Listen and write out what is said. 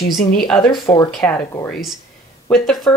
Using the other four categories, with the first.